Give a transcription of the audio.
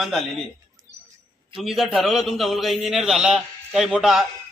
झालेली आहे. तुम्ही जर ठरवलं तुमचा मुलगा इंजिनियर झाला, काही मोठा.